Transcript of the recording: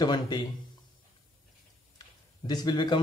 20. This will become